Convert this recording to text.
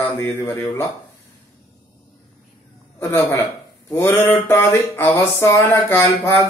തീയതി വരെയുള്ള ഫലം. പൂരുരുട്ടാതി അവസാന കാൽഭാഗം.